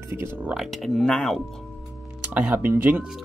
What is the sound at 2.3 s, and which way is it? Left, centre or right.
Speech, right.